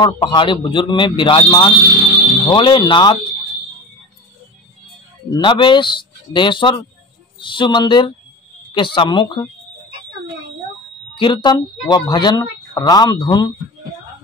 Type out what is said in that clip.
और पहाड़ी बुजुर्ग में विराजमान भोलेनाथ नवेश्वर शिव मंदिर के सम्मुख कीर्तन व भजन रामधुन।